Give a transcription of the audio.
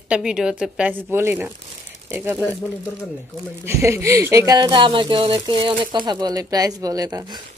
একটা ভিডিওতে প্রাইস বলি না, এই কারণে আমাকে অনেকে অনেক কথা বলে, প্রাইস বলে না।